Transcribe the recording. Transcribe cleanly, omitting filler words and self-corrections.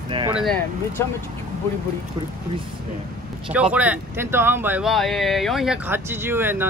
これね、めちゃめちゃブリブリ。プリプリっすね。今日これ店頭販売は、480円な。